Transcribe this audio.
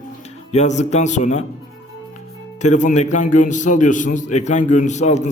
Yazdıktan sonra telefonun ekran görüntüsü alıyorsunuz. Ekran görüntüsü aldığınız